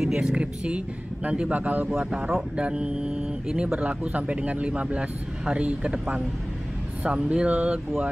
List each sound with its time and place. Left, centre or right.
0.0 s a sound: centre
0.3 s speech: right
1.5 s speech: right
1.9 s speech: centre; by 7.8 s right